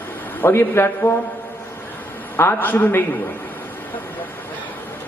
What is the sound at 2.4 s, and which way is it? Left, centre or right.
Speech, left.